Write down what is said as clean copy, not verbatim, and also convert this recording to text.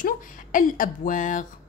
شنو؟ الأبواغ.